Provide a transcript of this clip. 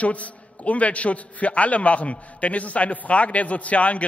Umweltschutz für alle machen, denn es ist eine Frage der sozialen